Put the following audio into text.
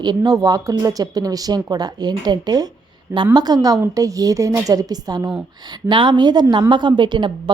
ఎన్నో వాక్కుల్లో చెప్పిన విషయం కూడా ఏంటంటే, నమ్మకంగా ఉంటే ఏదైనా జరిపిస్తాను, నా మీద నమ్మకం పెట్టిన.